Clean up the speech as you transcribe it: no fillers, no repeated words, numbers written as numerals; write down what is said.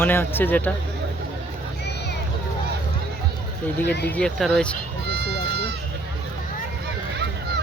মনে হচ্ছে যেটা। এইদিকে দিঘি একটা রয়েছে।